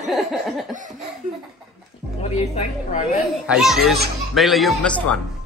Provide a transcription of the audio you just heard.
What do you think, Roman? Hey, Shez. Mila, you've missed one.